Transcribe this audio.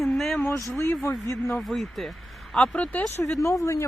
Неможливо відновити. А про те, що відновлення